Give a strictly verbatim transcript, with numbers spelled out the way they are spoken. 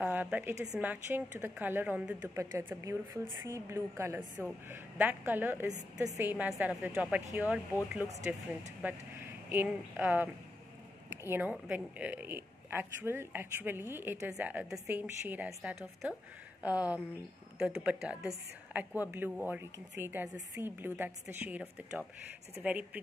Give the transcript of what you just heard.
Uh, but it is matching to the color on the dupatta. It's a beautiful sea blue color. So that color is the same as that of the top, but here both looks different. But in um, you know when uh, actual actually it is uh, the same shade as that of the um, the dupatta. This aqua blue, or you can say it as a sea blue, that's the shade of the top. So it's a very pretty.